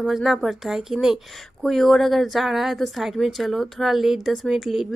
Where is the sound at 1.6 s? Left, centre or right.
Centre.